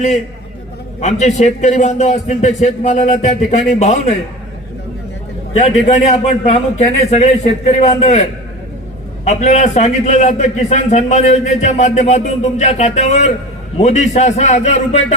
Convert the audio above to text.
आमचे शेतकरी बांधव असतील ते शेतमालाला त्या ठिकाणी भाव नाही. त्या ठिकाणी आपण प्रामुख्याने सगळे शेतकरी बांधव आहेत. आपल्याला सांगितलं जातं, किसान सन्मान योजनेच्या माध्यमातून तुमच्या खात्यावर मोदी 6-6 हजार रुपये.